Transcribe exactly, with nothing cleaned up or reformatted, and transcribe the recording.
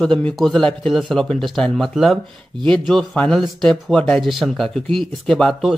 The mucosal epithelial cell of intestine. मतलब ये जो फाइनल स्टेप हुआ डाइजेशन का, क्योंकि इसके बाद तो।